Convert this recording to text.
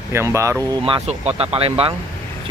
Yang baru masuk kota Palembang.